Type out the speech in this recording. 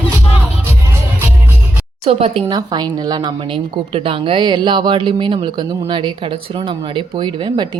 So பார்த்தீங்கன்னா ஃபைனலாக நம்ம நேம் கூப்பிட்டுட்டாங்க. எல்லா அவார்ட்லேயுமே நம்மளுக்கு வந்து முன்னாடியே கிடச்சிரும், நான் முன்னாடியே போயிடுவேன். பட்.